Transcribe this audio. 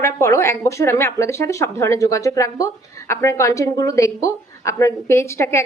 করার পরও এক বছর আমি আপনাদের সাথে সব ধরনের যোগাযোগ রাখবো, আপনার কন্টেন্টগুলো দেখবো, আপনার পেজটাকে।